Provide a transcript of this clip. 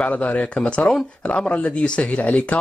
على ظهرها كما ترون، الأمر الذي يسهل عليك.